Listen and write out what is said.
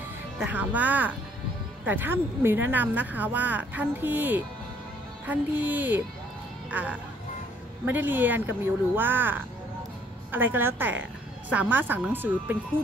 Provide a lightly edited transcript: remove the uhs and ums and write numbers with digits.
แต่ถามว่า แต่ถ้าหมิวแนะนำนะคะว่าท่านที่ ไม่ได้เรียนกับหมิวหรือว่า อะไรก็แล้วแต่สามารถสั่งหนังสือเป็นคู่